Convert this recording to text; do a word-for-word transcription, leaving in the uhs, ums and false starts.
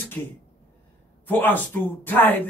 Risky for us to tithe.